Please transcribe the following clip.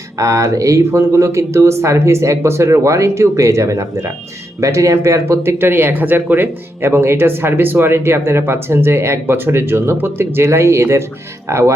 আর এই ফোনগুলো কিন্তু সার্ভিস 1 বছরের ওয়ারেন্টিও পেয়ে যাবেন আপনারা। ব্যাটারি অ্যাম্পিয়ার প্রত্যেকটারই 1000 করে এবং এটা সার্ভিস ওয়ারেন্টি আপনারা পাচ্ছেন যে 1 বছরের জন্য। প্রত্যেক জেলায় এদের।